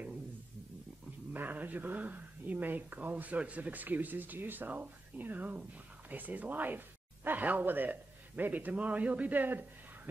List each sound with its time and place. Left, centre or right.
1.3 s speech: right